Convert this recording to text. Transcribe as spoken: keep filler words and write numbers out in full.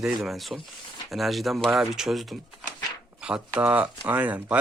En son. Enerjiden bayağı bir çözdüm. Hatta aynen.